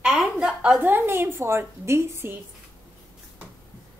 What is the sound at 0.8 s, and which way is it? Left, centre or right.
Speech, right.